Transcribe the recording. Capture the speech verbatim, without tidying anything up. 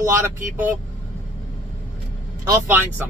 A lot of people. I'll find something.